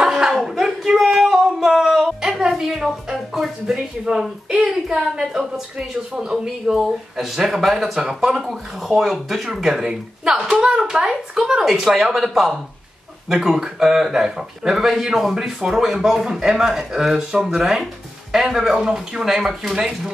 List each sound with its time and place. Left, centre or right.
0.0 s hands: centre
0.9 s singing: centre
1.8 s a sound: centre
3.6 s speech: centre